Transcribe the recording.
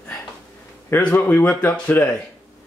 Here's what we whipped up today.